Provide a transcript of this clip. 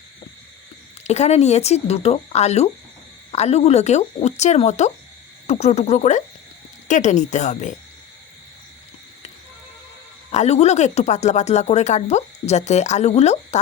এখানে নিয়েছি দুটো আলু। আলুগুলোকেও উচ্চের মতো টুকরো টুকরো করে কেটে নিতে হবে। আলুগুলোকে একটু পাতলা পাতলা করে কাটবো, যাতে আলুগুলো।